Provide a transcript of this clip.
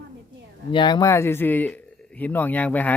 ยางมาซื่อๆเห็นน้องยางไปหา